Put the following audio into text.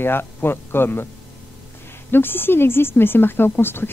.com. Donc si, il existe, mais c'est marqué en construction.